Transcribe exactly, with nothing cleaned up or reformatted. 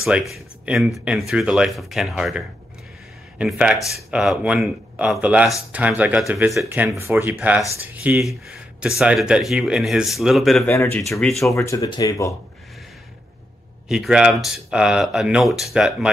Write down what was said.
Like in and through the life of Ken Harder. In fact, uh, one of the last times I got to visit Ken before he passed, he decided that he, in his little bit of energy, to reach over to the table, he grabbed uh, a note that my